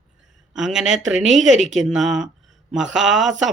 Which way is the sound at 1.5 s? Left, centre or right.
Right.